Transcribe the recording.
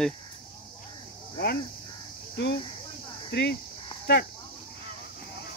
1 2 3 start.